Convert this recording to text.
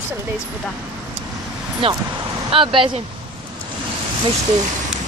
Se lo devi sputare. No. Vabbè, sì. Mi sto.